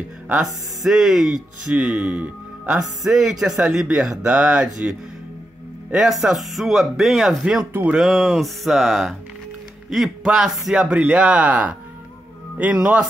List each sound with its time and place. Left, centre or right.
0.4 s speech: centre